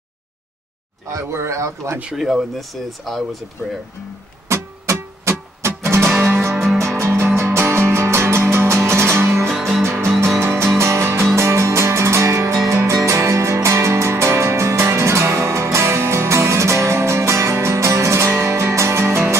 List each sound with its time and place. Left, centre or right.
1.1 s a man's voice: right
2.1 s speech: centre
4.5 s music: right
9.5 s music: centre
9.8 s music: right